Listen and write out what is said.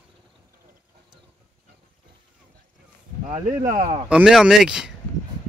Allez là. Oh merde, mec.